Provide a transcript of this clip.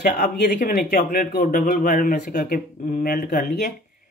अच्छा, अब ये देखिए मैंने चॉकलेट को डबल बॉयलर में से करके मेल्ट कर लिया।